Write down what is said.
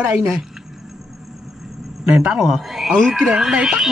Ở đây nè. Đèn tắt luôn hả? Ừ, cái đèn ở đây tắt.